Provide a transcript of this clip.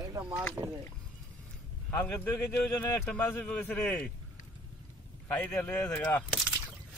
একটা মাছ গেছে। হালকা 2 কেজি ওজনের একটা মাছ গেছে রে, খাই দিয়ে লয়ে গেছে গা।